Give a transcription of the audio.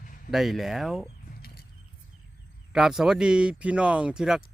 ได้แล้ว กราบสวัสดีพี่น้องที่รัก